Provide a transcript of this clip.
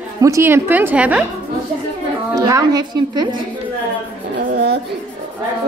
Moet hij een punt hebben? Waarom heeft hij een punt?